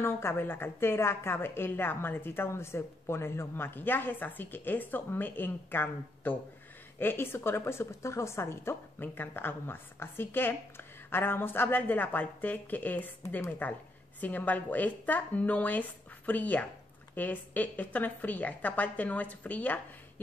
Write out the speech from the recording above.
Cabe en la cartera, cabe en la maletita donde se ponen los maquillajes, así que eso me encantó. Y su color, por supuesto, rosadito, me encanta aún más. Así que ahora vamos a hablar de la parte que es de metal. Sin embargo, esta no es fría. Esto no es fría, esta parte no es fría.